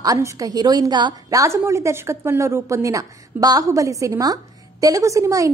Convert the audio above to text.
Anushka heroine గా రాజమౌళి దర్శకత్వంలో రూపొందిన బాహుబలి సినిమా తెలుగు సినిమా.